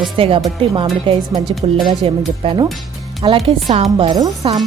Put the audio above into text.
వస్తాయి కాబట్టి మామిడికాయ వేసి మంచి పుల్లగా చేయమని చెప్పాను. అలాగే సాంబారు.